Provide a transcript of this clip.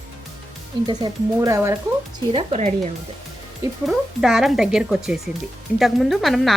ఇంతసేపు మూర వరకు చీర రెడీ అవుతుంది. ఇప్పుడు దారం దగ్గరకు వచ్చేసింది. ఇంతకుముందు మనం